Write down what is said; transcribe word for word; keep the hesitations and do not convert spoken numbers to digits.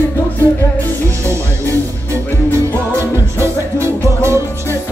Už ho majú, už ho vedú von, už ho vedú von. Korupčné.